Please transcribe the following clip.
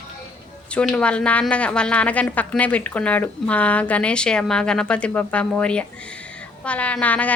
చూడండి, వాళ్ళ నాన్నగారిని పక్కనే పెట్టుకున్నాడు మా గణేష్, మా గణపతి బప్ప మోరియా. వాళ్ళ నాన్నగారిని.